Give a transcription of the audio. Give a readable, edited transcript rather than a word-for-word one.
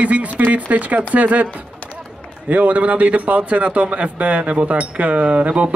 Blazingspirits.cz. Jo, nebo nám dejte palce na tom FB, nebo tak, nebo.